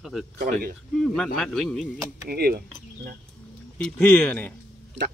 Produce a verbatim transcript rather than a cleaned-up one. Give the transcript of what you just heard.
ម៉ាត់ម៉ាត់វិញវិញវិញ អី ពីភានេះ។